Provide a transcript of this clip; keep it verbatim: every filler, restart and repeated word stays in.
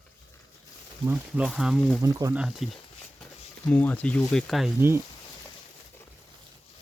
เบิ่งเลาะหาหมู่มันก่อนอาจสิ หมู่อาจจะอยู่ใกล้ๆนี้